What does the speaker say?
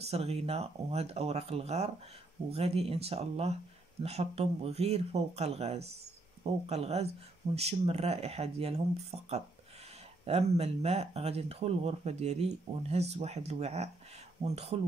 سرغينه وهاد أوراق الغار، وغادي ان شاء الله نحطهم غير فوق الغاز، فوق الغاز، ونشم الرائحة ديالهم فقط. اما الماء غادي ندخل الغرفة ديالي ونهز واحد الوعاء وندخل.